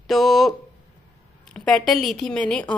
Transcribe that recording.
तो पेटल ली थी मैंने।